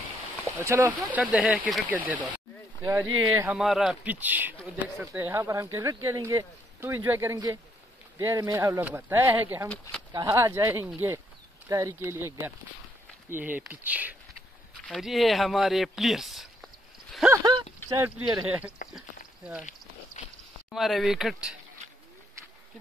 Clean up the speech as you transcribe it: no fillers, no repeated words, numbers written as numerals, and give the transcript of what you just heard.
और चलो चलते हैं, क्रिकेट खेलते हैं। तो यार ये है हमारा पिच, वो देख सकते हैं। यहाँ पर हम क्रिकेट खेलेंगे, तो एंजॉय करेंगे। फिर मैं आप लोग बताया है कि हम कहाँ जाएंगे तैयारी के लिए घर। ये है पिच और ये है हमारे प्लेयर्स, चार प्लेयर है यार। हमारे विकेट।